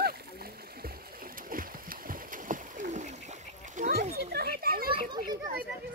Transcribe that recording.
Trochę dalej.